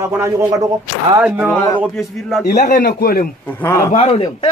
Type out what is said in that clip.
Kono a ɲoxon ka doxo. Ah, non. A ɲoxon ka doxo pièce firilaalu. I la xena kuwo le mu. A la baaroo le mu.